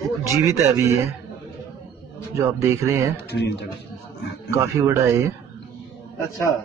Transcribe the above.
जीवित है अभी ये जो आप देख रहे हैं, काफी बड़ा है ये। अच्छा।